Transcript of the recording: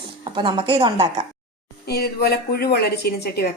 അപ്പോൾ നമുക്ക് ഇതുണ്ടാക്കാം. ഇതുപോലെ കുഴിവുള്ളൊരു ചീനച്ചട്ടി വെക്കാം.